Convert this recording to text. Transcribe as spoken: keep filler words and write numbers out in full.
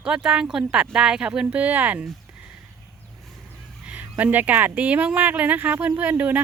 ก็จ้างคนตัดได้ค่ะเพื่อนๆ บรรยากาศดีมากๆเลยนะคะ เพื่อนๆดูนะ